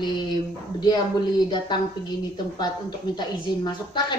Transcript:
Dia boleh datang pigi ni tempat untuk minta izin masuk. Takkan